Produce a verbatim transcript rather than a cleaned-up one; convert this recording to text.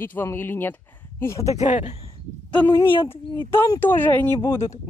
Вам или нет? Я такая: да ну нет, и там тоже они будут.